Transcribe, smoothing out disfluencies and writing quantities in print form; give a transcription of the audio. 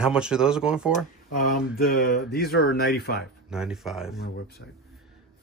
How much are those going for? These are 95. 95. On my website.